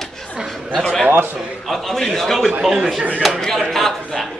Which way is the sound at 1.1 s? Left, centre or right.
Right.